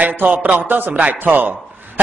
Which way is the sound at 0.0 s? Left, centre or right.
Right.